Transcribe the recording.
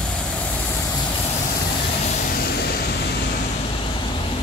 (no speech)